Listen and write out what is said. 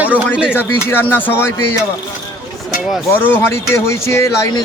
বড় হাঁড়িতে চাপিয়েছি রান্না, সবাই পেয়ে যাবা। বড় হাঁড়িতে হয়েছে, লাইনে।